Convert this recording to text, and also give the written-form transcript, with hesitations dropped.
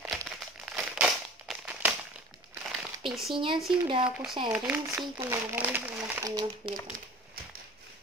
Pixinya sih udah aku sharing sih kemarin, udah penuh gitu.